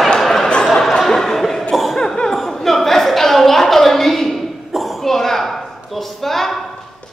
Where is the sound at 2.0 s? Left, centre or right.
Centre.